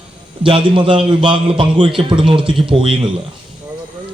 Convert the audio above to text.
ജാതിമത വിഭാഗങ്ങൾ പങ്കുവയ്ക്കപ്പെടുന്നിടത്തേക്ക് പോയി എന്നുള്ള.